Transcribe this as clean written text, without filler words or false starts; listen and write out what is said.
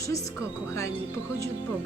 Wszystko, kochani, pochodzi od Boga.